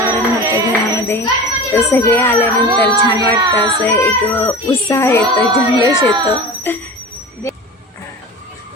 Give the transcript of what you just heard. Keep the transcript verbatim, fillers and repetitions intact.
होतं घरामध्ये. तर सगळे आल्यानंतर छान वाटतं, असं एक उत्साह येतो, जल्लोष येतो.